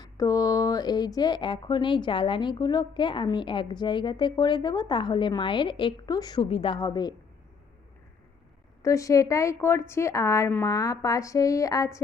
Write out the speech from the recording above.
তো এই যে এখন এই জ্বালানিগুলোকে আমি এক জায়গাতে করে দেব, তাহলে মায়ের একটু সুবিধা হবে। তো সেটাই করছি। আর মা পাশেই আছে।